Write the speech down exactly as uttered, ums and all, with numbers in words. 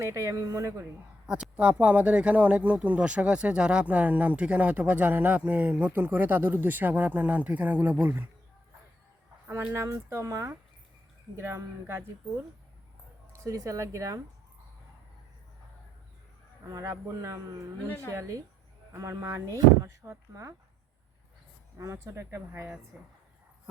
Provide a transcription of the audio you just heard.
এটাই আমি মনে করি। আচ্ছা, তো আপু, আমাদের এখানে অনেক নতুন দর্শক আছে যারা আপনার নাম ঠিকানা হয়তো বা জানে না, আপনি নতুন করে তাদের উদ্দেশ্যে আবার আপনার নাম ঠিকানাগুলো বলবেন। আমার নাম তমা, গ্রাম গাজীপুর, সুরিচালা গ্রাম। আমার আব্বুর নাম মুন্সি আলী। আমার মা নেই, আমার সৎ মা। আমার ছোট একটা ভাই আছে।